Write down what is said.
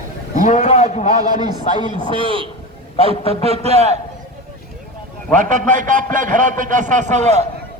युवराज वाघ आणि साहिल शेख. काही तब्येत आहे, वाटत नाही का आपल्या घरात एक असं असावं?